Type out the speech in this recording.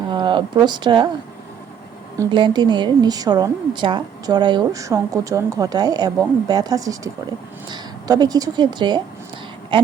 প্রোস্টাগ্ল্যান্ডিনের নিঃসরণ, যা জরায়ুর সংকোচন ঘটায় এবং ব্যথা সৃষ্টি করে। তবে কিছু ক্ষেত্রে।